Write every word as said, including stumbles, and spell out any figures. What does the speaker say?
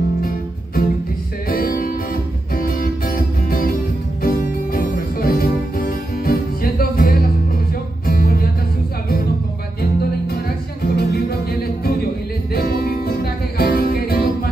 Dice a los profesores, siendo fiel a su profesión, moldeando a sus alumnos, combatiendo la ignorancia con los libros y el estudio, y les dejo mi puntaje a mis queridos maestros.